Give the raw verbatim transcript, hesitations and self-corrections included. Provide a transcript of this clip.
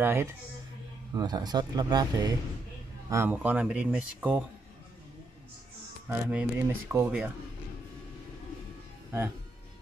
Hết mà sản xuất lắp ráp thế. À, một con này made in Mexico. Đây, made in Mexico vậy ạ. À.